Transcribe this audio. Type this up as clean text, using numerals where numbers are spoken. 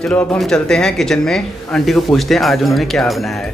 चलो अब हम चलते हैं किचन में, आंटी को पूछते हैं आज उन्होंने क्या बनाया है।